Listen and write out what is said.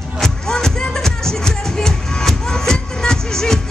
Он центр нашей церкви, Он центр нашей жизни.